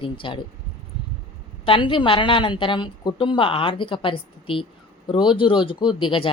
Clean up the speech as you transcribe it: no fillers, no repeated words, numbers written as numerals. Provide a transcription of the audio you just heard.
తండ్రి మరణానంతరం కుటుంబ ఆర్థిక పరిస్థితి రోజురోజుకు.